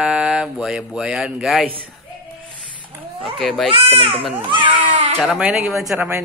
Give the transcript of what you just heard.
Buaya-buayaan guys. Oke, baik teman-teman. Cara mainnya gimana cara main?